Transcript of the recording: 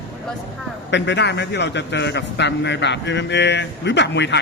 115 เป็นไปได้ไหมที่เราจะเจอกับสแตมในแบบ MMA หรือแบบมวยไทย?